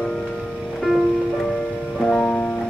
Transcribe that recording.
(no speech)